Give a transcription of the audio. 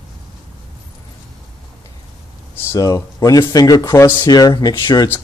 So run your finger across here, make sure it's